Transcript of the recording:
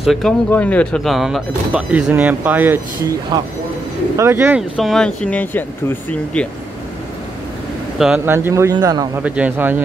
是刚刚列车长的110年8月7号，台北捷运松安新店线土新店的南京复兴站哦，台北捷运松安新。